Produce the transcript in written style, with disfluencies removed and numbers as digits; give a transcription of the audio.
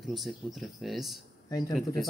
Se putrefez. Cred că.